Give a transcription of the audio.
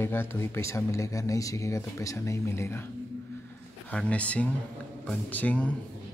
तो ही पैसा मिलेगा, नहीं सीखेगा तो पैसा नहीं मिलेगा। Harnessing, punching.